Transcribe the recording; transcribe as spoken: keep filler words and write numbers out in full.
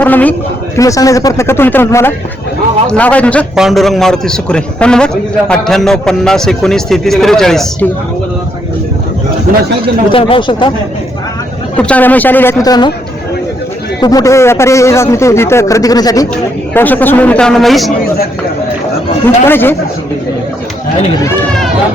पूर्ण मी किंमत सांगण्याचा प्रयत्न करतो मित्रांनो तुम्हाला. नाव काय तुमचं? पांडुरंग मारुती सुक्रे. Phone number? अठ्ठ्याण्णव पन्नास एकोणीस तेहतीस त्रेचाळीस. मित्रांनो, पाहू शकता, खूप चांगल्या म्हशी आलेल्या आहेत मित्रांनो. खूप मोठे व्यापारी येतात मित्र इथं खरेदी करण्यासाठी. पाहू शकता समोर मित्रांनो म्हैस. तुमची कोणाची आहे?